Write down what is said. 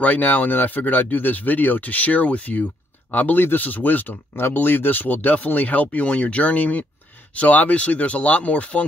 Right now, and then I figured I'd do this video to share with you. I believe this is wisdom. I believe this will definitely help you on your journey. So obviously there's a lot more